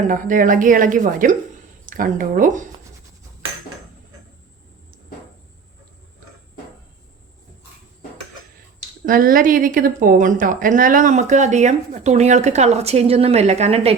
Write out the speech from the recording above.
കണ്ടോ, ഇത് ഇളകി ഇളകി വരും, കണ്ടോളൂ. നല്ല രീതിക്ക് ഇത് പോകും കേട്ടോ. എന്നാലും നമുക്ക് അധികം തുണികൾക്ക് കളർ ചേഞ്ച് ഒന്നും വരില്ല. കാരണം.